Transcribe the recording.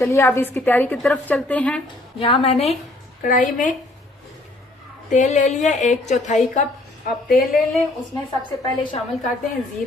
चलिए अब इसकी तैयारी की तरफ चलते हैं। यहाँ मैंने कढ़ाई में तेल ले लिया 1/4 कप। आप तेल ले लें, उसमें सबसे पहले शामिल करते हैं।